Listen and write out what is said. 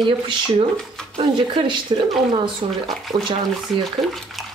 Yapışıyor. Önce karıştırın, ondan sonra ocağınızı yakın.